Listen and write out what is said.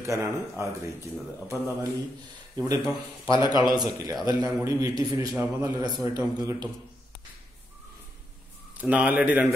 എടുക്കാനാണ് ആഗ്രഹിക്കുന്നത്. അപ്പോൾ എന്താണെന്നാൽ ഈ ഇവിടെ ഇപ്പം പല കളേഴ്സൊക്കെ ഇല്ലേ, അതെല്ലാം കൂടി വീട്ടിൽ ഫിനിഷിലാകുമ്പോൾ നല്ല രസമായിട്ട് നമുക്ക് കിട്ടും. 4 അടി 2.